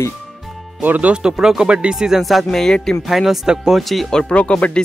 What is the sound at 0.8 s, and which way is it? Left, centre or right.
Speech, right.